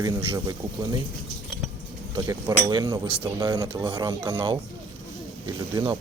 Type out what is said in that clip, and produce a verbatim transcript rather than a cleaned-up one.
Він вже викуплений, так як паралельно виставляю на телеграм-канал, і людина.